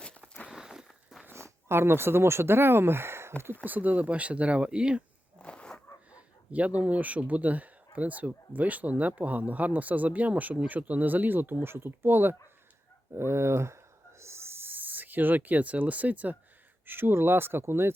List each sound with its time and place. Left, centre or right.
0.0 s walk: centre
0.5 s walk: centre
1.3 s speech: right
3.6 s speech: right
5.4 s a sound: left
6.1 s speech: right
13.1 s speech: right
16.8 s speech: right